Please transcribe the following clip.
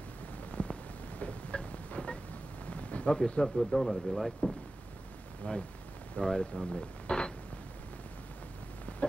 Help yourself to a donut if you like. All right. It's all right, it's on me.